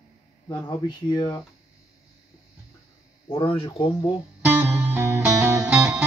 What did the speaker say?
Dann habe ich hier Orange Combo.